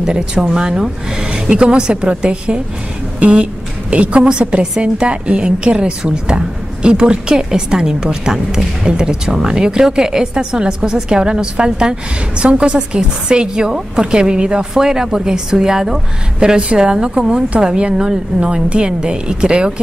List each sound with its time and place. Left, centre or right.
0.0 s a woman's voice: centre